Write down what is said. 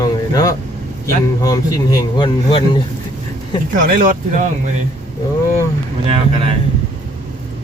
องเอ้ยเนาะกินหอมสิ้นแห่งหวนหวน กินข้าวในรถพี่น้องมื้อนี้ โอ้ บ่ยาวก็ได้